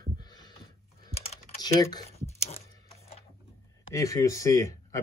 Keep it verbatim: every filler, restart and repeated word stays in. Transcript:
Check if you see.